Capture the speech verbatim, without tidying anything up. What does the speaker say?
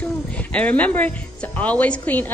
And remember to always clean up.